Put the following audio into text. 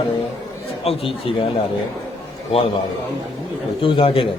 တယ်အောက်ခြေအခြေခံလာတဲ့ဘဝသမားပဲစူးစမ်းခဲ့တယ်။